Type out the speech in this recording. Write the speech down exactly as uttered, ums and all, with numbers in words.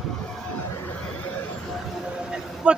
Look.